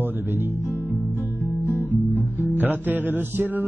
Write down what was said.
Bénie. Quand la terre et le ciel.